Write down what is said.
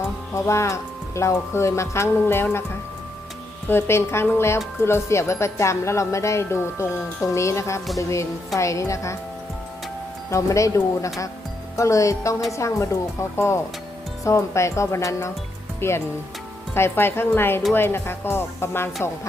เพราะว่าเราเคยมาครั้งนึงแล้วนะคะ เคยเป็นครั้งนึงแล้ว คือเราเสียบไว้ประจำแล้วเราไม่ได้ดูตรงนี้นะคะ บริเวณไฟนี้นะคะ เราไม่ได้ดูนะคะ ก็เลยต้องให้ช่างมาดูเขาก็ซ่อมไปก็วันนั้นเนาะเปลี่ยนสายไฟข้างในด้วยนะคะ ก็ประมาณ 2,000